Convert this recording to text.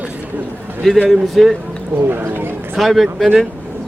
Liderimizi kaybetmenin